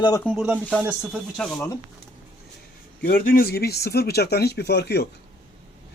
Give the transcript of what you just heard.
Bakın buradan bir tane sıfır bıçak alalım. Gördüğünüz gibi sıfır bıçaktan hiçbir farkı yok.